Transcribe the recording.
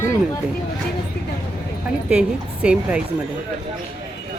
मिळते आणि तेही सेम प्राईजमध्ये.